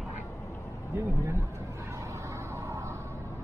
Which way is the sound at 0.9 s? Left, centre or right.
Right.